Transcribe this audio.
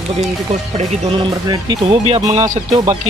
लगभग इनकी कॉस्ट पड़ेगी दोनों नंबर प्लेट की, तो वो भी आप मंगा सकते हो। बाकी।